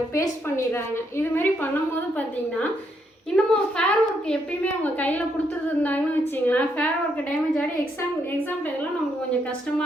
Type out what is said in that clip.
Paste பண்ணிடுறாங்க. இது மாதிரி பண்ணும்போது பார்த்தீங்கன்னா இன்னமும் ஃபேர் ஒர்க் எப்பயுமே அவங்க கையில் கொடுத்துருந்தாங்கன்னு வச்சிங்களேன், fair work damage ஆகி எக்ஸாம் டைம்லாம் நமக்கு கொஞ்சம் கஷ்டமாக.